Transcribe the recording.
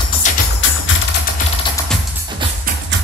(no speech)